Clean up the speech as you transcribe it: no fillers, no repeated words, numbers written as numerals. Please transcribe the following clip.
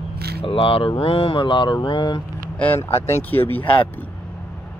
A lot of room, a lot of room, and I think he'll be happy.